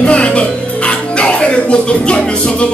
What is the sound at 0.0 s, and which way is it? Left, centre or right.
Music, left.